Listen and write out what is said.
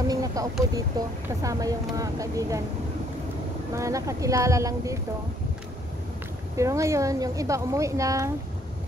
Kaming nakaupo dito kasama yung mga kaibigan. Mga nakakilala lang dito. Pero ngayon, yung iba umuwi na.